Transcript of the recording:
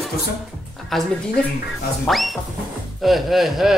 Турсун. Азмиддинов. Азмиддинов. Эй, эй, эй.